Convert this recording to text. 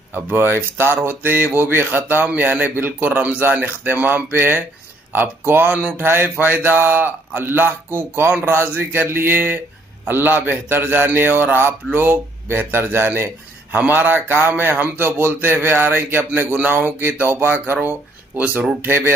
अब इफ्तार होते ही वो भी ख़त्म, यानी बिल्कुल रमज़ान इख्तिताम पे है। अब कौन उठाए फ़ायदा, अल्लाह को कौन राज़ी कर लिए, अल्लाह बेहतर जाने और आप लोग बेहतर जाने। हमारा काम है, हम तो बोलते हुए आ रहे हैं कि अपने गुनाहों की तौबा करो, उस रूठे हुए।